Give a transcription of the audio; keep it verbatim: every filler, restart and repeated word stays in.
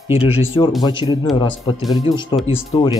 И режиссер в очередной раз подтвердил, что история